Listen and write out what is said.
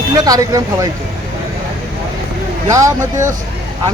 कुठले कार्यक्रम ठेवायचे यामध्ये.